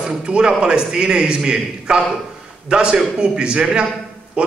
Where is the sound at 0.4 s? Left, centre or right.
Right.